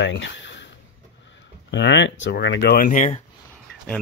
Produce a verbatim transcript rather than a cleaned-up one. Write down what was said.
All right, so we're gonna go in here.